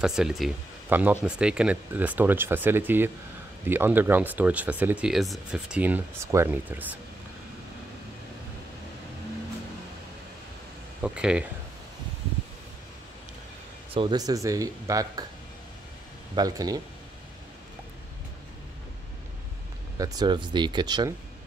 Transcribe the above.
Facility. If I'm not mistaken, the storage facility, the underground storage facility is 15 square meters. Okay, so this is a back balcony that serves the kitchen.